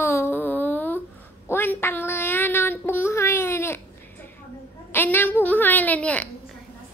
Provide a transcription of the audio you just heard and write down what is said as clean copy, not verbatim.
อ้วนตังเลยอะนอนปุงห้อยเลยเนี่ย ไอ้นั่งพุงห้อยเลยเนี่ย